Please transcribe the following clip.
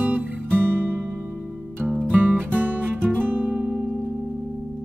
(no speech)